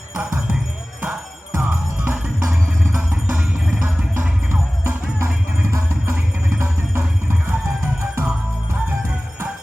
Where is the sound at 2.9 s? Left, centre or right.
Right.